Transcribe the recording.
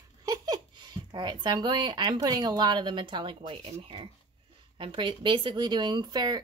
All right, so I'm putting a lot of the metallic white in here. I'm basically doing